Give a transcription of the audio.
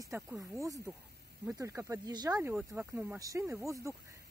Такой воздух. Мы только подъезжали, вот в окно машины, воздух.